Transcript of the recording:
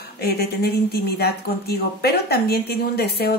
de tener intimidad contigo, pero también tiene un deseo.